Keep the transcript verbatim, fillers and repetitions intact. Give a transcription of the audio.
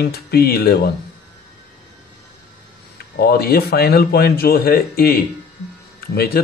P eleven और ये final point जो है ए मेजर।